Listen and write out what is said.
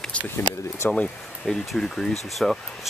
The humidity. It's only 82 degrees or so.